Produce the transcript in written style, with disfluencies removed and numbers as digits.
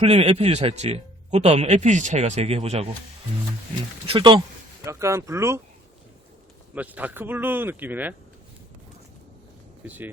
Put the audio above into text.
풀림이 LPG 살지. 그것도 한번 LPG 차이 가서 얘기해보자고. 출동. 약간 blue? 마치 dark blue 느낌이네. 그치.